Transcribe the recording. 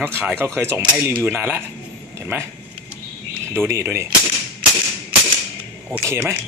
เขาขายเขาเคยส่งมาให้รีวิวนานละเห็นไหม ดูนี่ดูนี่ โอเคไหม